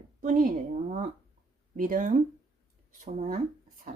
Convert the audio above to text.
뿐이에요. 믿음, 소망, 사랑.